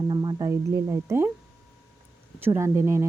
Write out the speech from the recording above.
అన్నమాట ఇడ్లీలు అయితే. చూడండి, నేను.